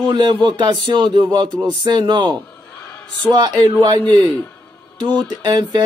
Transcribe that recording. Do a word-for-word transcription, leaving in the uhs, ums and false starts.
L'invocation de votre saint nom, soit éloignée toute infirmité.